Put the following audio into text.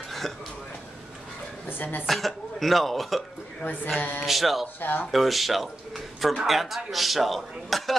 Was it Missy? No. Was it Shell. Shell? It was Shell. From Aunt Shell.